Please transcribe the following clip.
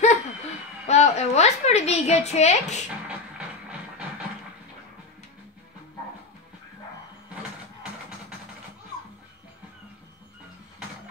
Well, it was pretty be a good trick.